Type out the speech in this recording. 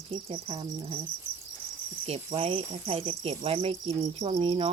คิดจะทำนะคะ เก็บไว้ถ้าใครจะเก็บไว้ไม่กินช่วงนี้เนาะ